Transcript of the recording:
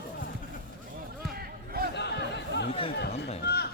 유통 잘한다, 야.